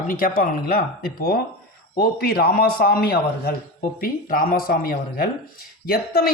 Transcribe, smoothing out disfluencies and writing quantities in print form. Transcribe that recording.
அப்படின்னு கேட்பாங்க இல்லைங்களா? இப்போது ஓபி ராமசாமி அவர்கள், ஓபி ராமசாமி அவர்கள் எத்தனை